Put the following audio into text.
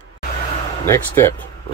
Next step.